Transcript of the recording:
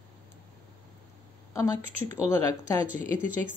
Ama küçük olarak tercih edecekseniz.